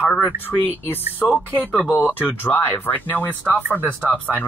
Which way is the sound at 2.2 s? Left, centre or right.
Left.